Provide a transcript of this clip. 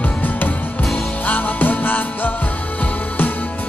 Mama put my gun.